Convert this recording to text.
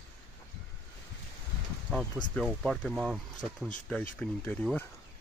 Am pus pe o parte, m-am să pun și pe aici prin interior.